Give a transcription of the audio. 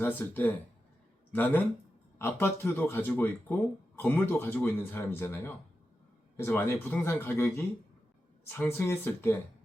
놨을 때 나는 아파트도 가지고 있고 건물도 가지고 있는 사람이잖아요. 그래서 만약에 부동산 가격이 상승했을 때